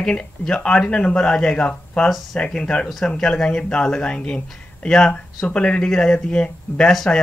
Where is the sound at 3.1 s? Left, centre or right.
Centre.